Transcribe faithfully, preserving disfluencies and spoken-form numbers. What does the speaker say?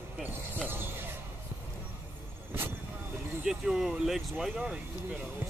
Better, better. But you can get your legs wider, it's better.